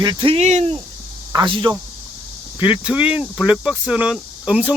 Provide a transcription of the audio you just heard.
빌트인 아시죠? 빌트인 블랙박스는 음성.